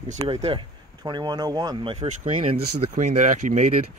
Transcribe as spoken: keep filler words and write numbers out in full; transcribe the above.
You can see right there, twenty-one oh one, my first queen, and this is the queen that actually mated.